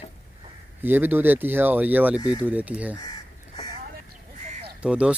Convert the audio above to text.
ये भी दूध देती है और ये वाली भी दूध देती है। तो दोस्तों।